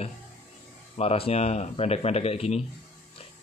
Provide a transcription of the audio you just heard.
Larasnya pendek-pendek kayak gini.